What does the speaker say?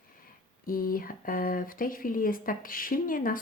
I w tej chwili jest tak silnie.